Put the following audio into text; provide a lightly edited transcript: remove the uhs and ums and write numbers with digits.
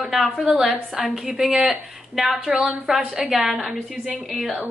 Now for the lips, I'm keeping it natural and fresh again. I'm just using a